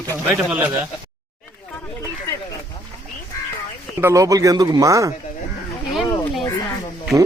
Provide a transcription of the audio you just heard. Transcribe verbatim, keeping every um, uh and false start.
బయట పర్లేదా? లోపలికి ఎందుకుమ్మా? ఏం లేదు సార్.